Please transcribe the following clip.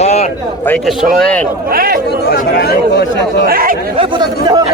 21 16।